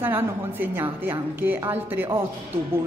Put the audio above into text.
Saranno consegnate anche altre 8 borse.